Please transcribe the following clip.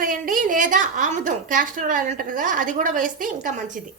వేయండి, లేదా ఆముదం క్యాస్టర్ ఆయిల్ అంటారు కదా, అది కూడా వేస్తే ఇంకా మంచిది.